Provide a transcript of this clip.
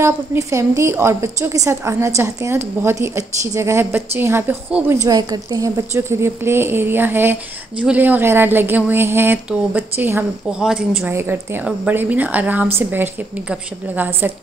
आप अपनी फैमिली और बच्चों के साथ आना चाहते हैं ना तो बहुत ही अच्छी जगह है। बच्चे यहाँ पे खूब इंजॉय करते हैं। बच्चों के लिए प्ले एरिया है, झूले वगैरह लगे हुए हैं, तो बच्चे यहाँ पे बहुत इंजॉय करते हैं और बड़े भी ना आराम से बैठ के अपनी गपशप लगा सकते।